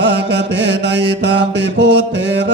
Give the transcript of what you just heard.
tathāgatena, idampi buddhe